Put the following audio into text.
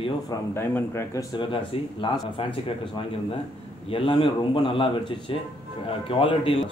From Diamond Crackers, Sivakasi. Last fancy crackers வாங்கியிருந்தேன். எல்லாமே ரொம்ப நல்லா வெடிச்சிச்சு. குவாலிட்டி.